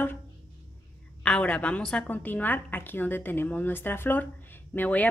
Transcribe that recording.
Ahora vamos a continuar aquí donde tenemos nuestra flor. Me voy a